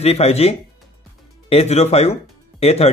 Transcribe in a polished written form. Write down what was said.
5G, A05, A30।